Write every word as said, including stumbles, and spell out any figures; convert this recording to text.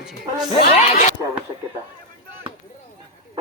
आवश्यकता.